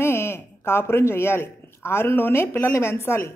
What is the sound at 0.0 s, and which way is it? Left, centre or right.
Speech, left.